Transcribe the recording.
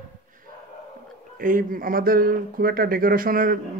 এই আমাদের খুব একটা ডেকোরেশনের।